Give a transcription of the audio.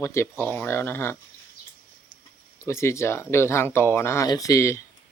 ก็เก็บของแล้วนะฮะ เพื่อที่จะเดินทางต่อนะฮะ FC.